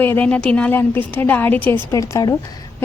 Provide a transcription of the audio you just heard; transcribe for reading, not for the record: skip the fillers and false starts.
ఏదైనా తినాలి అనిపిస్తే డాడీ చేసి పెడతాడు.